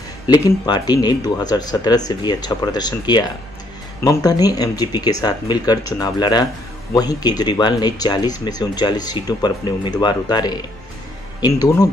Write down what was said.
लेकिन पार्टी ने 2017 से भी अच्छा प्रदर्शन किया। ममता ने एमजीपी के साथ मिलकर चुनाव लड़ा, वहीं केजरीवाल ने 40 में से 39 सीटों पर अपने उम्मीदवार उतारे। इन दोनों